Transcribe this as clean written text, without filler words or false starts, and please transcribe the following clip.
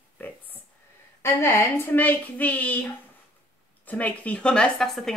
Bits. And then to make the hummus, that's the thing.